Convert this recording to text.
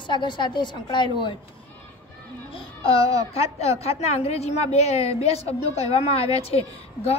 મહાસાગર સાથે સંકળાયેલો હોય. અખાતના અંગ્રેજીમાં બે શબ્દો કહેવામાં આવ્યા છે.